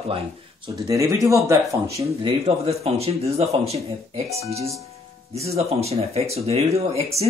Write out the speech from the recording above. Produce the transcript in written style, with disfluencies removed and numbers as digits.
Applying. So the derivative of that function, this is the function fx, which is, this is the function fx. So derivative of x